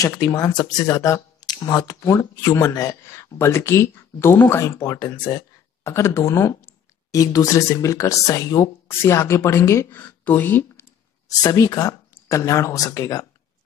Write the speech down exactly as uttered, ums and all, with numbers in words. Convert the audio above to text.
शक्तिमान, सबसे ज़्यादा महत्वपूर्ण ह्यूमन है, बल्कि दोनों का इम्पोर्टेंस है। अगर दोनों एक दूसरे से मिलकर सहयोग से आगे बढ़ेंगे तो ही सभी का कल्याण हो सकेगा।